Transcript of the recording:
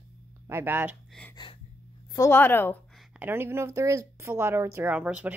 My bad. Full auto. I don't even know if there is full auto or 3 armors, but